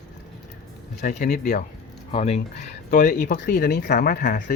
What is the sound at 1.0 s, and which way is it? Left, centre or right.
Speech, left.